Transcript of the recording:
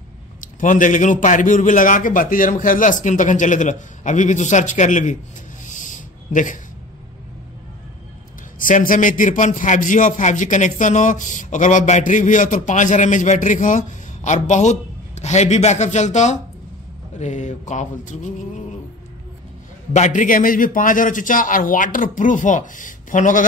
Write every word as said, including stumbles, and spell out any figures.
Phone देख, लेकिन वो पैर भी उर भी लगा के बत्तीस हजार में खरीद ला, स्कीम तखन चले दिला। अभी भी तू सर्च कर ले भी। देख सैमसंग ए तिरपन फाइव जी हो, five G connection हो, ओकर बाद बैटरी भी हो तो पाँच हजार M H battery हो और बहुत हैवी बैकअप चलता। अरे का बोलते, बैटरी के एम एच भी पाँच हजार चचा और वाटर प्रूफ हो फोन का।